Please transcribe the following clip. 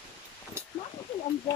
ما مثل.